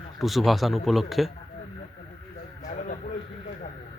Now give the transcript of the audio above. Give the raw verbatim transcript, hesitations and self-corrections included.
টুসু ভাসান উপলক্ষে।